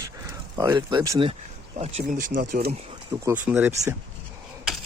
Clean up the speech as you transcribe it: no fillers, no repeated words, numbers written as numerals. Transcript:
Ayrıkla hepsini bahçemin dışına atıyorum. Yok olsunlar hepsi.